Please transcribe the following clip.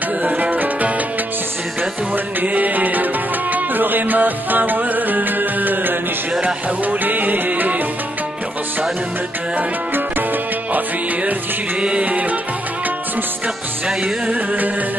Si zdat wallen-iw, ruɣ imeṭṭawen, yejreḥ wul-iw, iḍsan medden ɣef yir tikli-w, ttmesteqsayen